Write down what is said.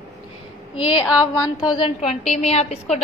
ये आप 1020 में आप इसको।